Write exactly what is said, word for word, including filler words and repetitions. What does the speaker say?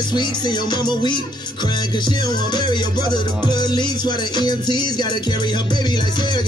Weeks and your mama weak, crying cause she don't want to bury your brother. The blood leaks while the E M Ts gotta carry her baby like Sarah.